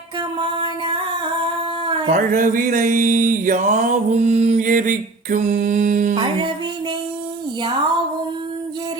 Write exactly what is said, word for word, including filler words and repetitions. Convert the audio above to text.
இரக்கமானார். பழவினை யாவும் எரிக்கும். பழவினை யாவும்.